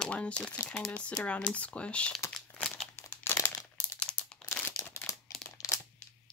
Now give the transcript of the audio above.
Ones just to kind of sit around and squish.